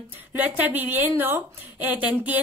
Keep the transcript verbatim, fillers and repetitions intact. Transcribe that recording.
lo estés viviendo, eh, te entiendo.